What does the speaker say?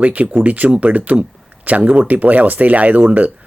കുടിച്ചും പെടുത്തും ചങ്ക് പൊട്ടിപ്പോയ അവസ്ഥയിലായതുകൊണ്ട്.